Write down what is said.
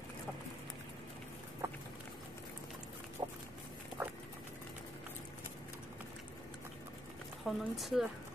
好能吃啊！